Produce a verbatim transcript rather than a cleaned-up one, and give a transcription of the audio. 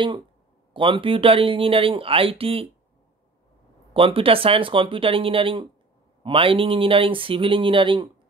Computer engineering, I T, computer science, computer engineering, mining engineering, civil engineering.